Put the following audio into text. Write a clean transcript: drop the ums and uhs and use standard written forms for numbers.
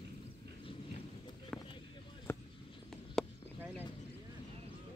नाही नाही.